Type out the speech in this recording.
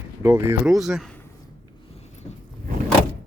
Довгі грузи.